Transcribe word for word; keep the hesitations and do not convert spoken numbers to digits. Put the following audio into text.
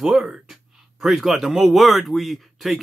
Word. Praise God. The more word we take